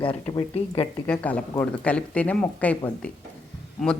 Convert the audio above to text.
గరిటె పెట్టి గట్టిగా కలపకూడదు, కలిపితేనే ముక్క అయిపోద్ది. ముద్ద.